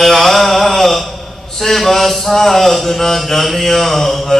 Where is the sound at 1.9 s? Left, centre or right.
Centre.